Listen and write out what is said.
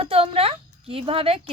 তোমরা কীভাবে।